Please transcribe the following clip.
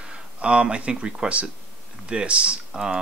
I think requested this.